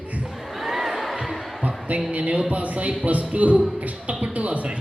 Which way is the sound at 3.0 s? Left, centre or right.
Right.